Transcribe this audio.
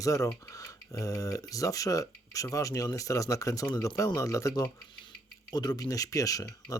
0. Zawsze przeważnie on jest teraz nakręcony do pełna, dlatego odrobinę śpieszy.